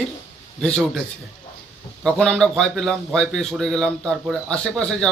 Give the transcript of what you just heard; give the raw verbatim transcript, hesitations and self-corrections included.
ভেসে উঠেছে। তখন আমরা ভয় পেলাম, ভয় পেয়ে সরে গেলাম। তারপরে আশেপাশে যারা।